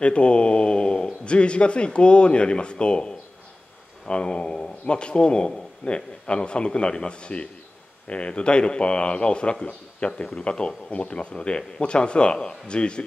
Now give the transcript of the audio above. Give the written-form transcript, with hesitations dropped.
11月以降になりますと、気候もね、寒くなりますし、第6波がおそらくやってくるかと思ってますので、もうチャンスは11